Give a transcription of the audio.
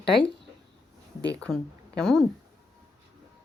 দেখুন কেমন।